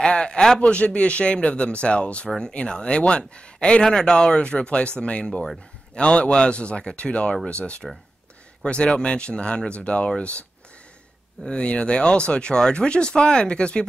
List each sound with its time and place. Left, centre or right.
0.0 s a man's voice: centre
11.4 s speech: centre